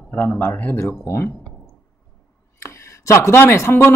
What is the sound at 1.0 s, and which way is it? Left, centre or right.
Speech, left.